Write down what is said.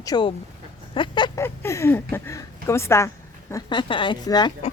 YouTube. Kumusta? Ayos lang.